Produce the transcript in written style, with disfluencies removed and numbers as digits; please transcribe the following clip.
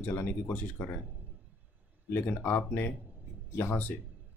चलाने की कोशिश कर रहा है, लेकिन आपने यहाँ से।